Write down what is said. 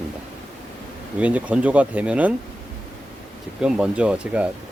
이게 이제 건조가 되면은 지금 먼저 제가